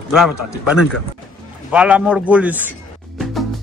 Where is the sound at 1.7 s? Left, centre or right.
Centre.